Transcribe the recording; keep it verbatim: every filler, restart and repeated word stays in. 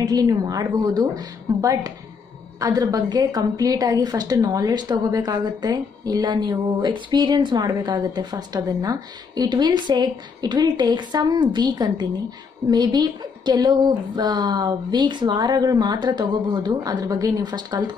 ನೀವು ಮಾಡಬಹುದು. ಬಟ್ ಅದ್ರ ಬಗ್ಗೆ ಕಂಪ್ಲೀಟಾಗಿ ಫಸ್ಟ್ ನಾಲೆಡ್ಜ್ ತೊಗೋಬೇಕಾಗತ್ತೆ, ಇಲ್ಲ ನೀವು ಎಕ್ಸ್ಪೀರಿಯನ್ಸ್ ಮಾಡಬೇಕಾಗತ್ತೆ ಫಸ್ಟ್ ಅದನ್ನು. It will sake it will take some week ಅಂತೀನಿ. ಮೇ ಬಿ ಕೆಲವು ವೀಕ್ಸ್, ವಾರಗಳು ಮಾತ್ರ ತೊಗೋಬಹುದು. ಅದ್ರ ಬಗ್ಗೆ ನೀವು ಫಸ್ಟ್ ಕಲ್ತ್ಕೊ.